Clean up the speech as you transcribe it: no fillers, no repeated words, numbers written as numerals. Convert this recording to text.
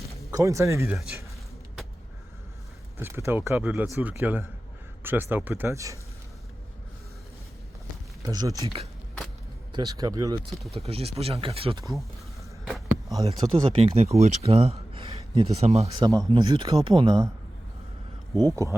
Końca nie widać. Ktoś pytał o kabry dla córki, ale przestał pytać. Peugeotik. Też kabriolet. Co tu, jakaś niespodzianka w środku? Ale co to za piękne kółeczka? Nie to sama nowiutka opona. U, kochani.